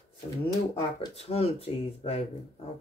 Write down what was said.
Some new opportunities, baby.